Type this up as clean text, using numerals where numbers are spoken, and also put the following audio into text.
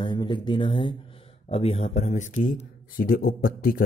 में लिख देना है। अब यहाँ पर हम इसकी सीधे उपपत्ति।